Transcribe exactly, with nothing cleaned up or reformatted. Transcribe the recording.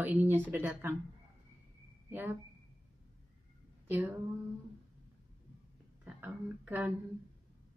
Ininya sudah datang. Ya. Jom kita on kan.